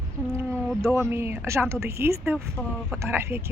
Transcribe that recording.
У домі. Жан туди їздив, фотографії, які